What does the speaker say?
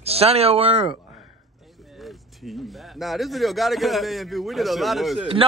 Shiny World. Nah, this video gotta get a million views. We did a lot of shit. No.